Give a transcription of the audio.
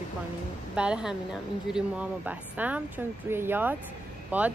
کنی. برای همینم اینجوری موهامو بستم، چون روی yacht باد.